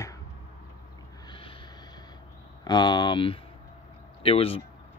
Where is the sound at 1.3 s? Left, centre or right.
Left.